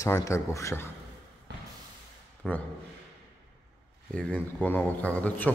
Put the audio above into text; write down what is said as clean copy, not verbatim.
Sanitar qovşaq. Bura evin qonaq otağıdır. Çox.